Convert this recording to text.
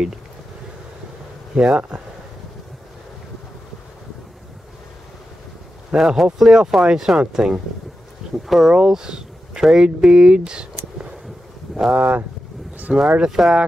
Yeah. Well, hopefully I'll find something. Some pearls, trade beads, some artifacts.